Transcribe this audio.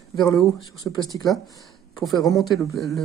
Vers le haut sur ce plastique-là pour faire remonter